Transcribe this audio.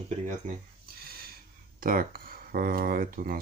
Приятный. Так, это у нас.